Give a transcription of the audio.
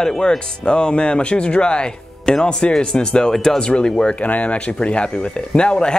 It works. Oh man, my shoes are dry. In all seriousness though, it does really work and I am actually pretty happy with it. Now what I